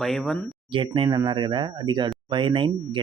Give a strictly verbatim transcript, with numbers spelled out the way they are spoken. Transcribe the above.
By one get nine అన్నారు కదా, అది కాదు, by nine get.